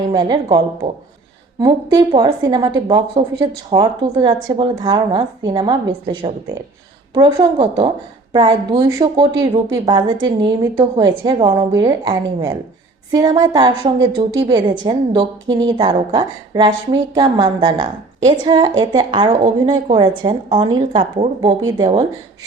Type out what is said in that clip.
অ্যানিম্যালের গল্প। মুক্তির পর সিনেমাটি বক্স অফিসে ঝড় তুলতে যাচ্ছে বলে ধারণা সিনেমা বিশ্লেষকদের। প্রসঙ্গত, প্রায় 200 কোটি রুপি বাজেটে নির্মিত হয়েছে রণবীরের অ্যানিম্যাল। সিনেমায় তার সঙ্গে জুটি বেঁধেছেন দক্ষিণী তারকা রাশমিকা মান্দানা। এছাড়া এতে আরও অভিনয় করেছেন অনিল কাপুর, ববি দেওল।